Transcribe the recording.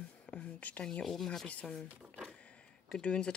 Und dann hier oben habe ich so ein Gedönse.